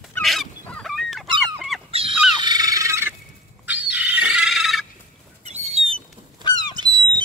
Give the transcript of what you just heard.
(no speech)